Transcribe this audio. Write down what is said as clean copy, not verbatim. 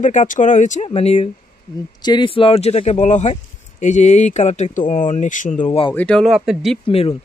কাজ করা হয়েছে, মানে চেরি ফ্লাওয়ার যেটাকে বলা হয়। এই যে এই কালারটা কিন্তু অনেক সুন্দর, ওয়াও। এটা হলো আপনার ডিপ মেরুন।